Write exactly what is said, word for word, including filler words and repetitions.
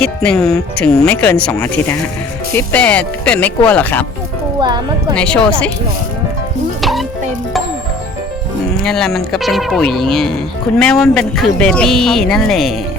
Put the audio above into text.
ทิตย์หนึ่งถึงไม่เกินสองอาทิตย์นะฮะพี่เป็ดพี่เป็ดไม่กลัวเหรอครับ ไม่กลัวเมื่อก่อน ไหนโชว์สิ หนอน อุ้ยมันเต็มต้น อืมนั่นแหละมันก็เป็นปุ๋ยไง คุณแม่ว่ามันเป็นคือ baby นั่นแหละ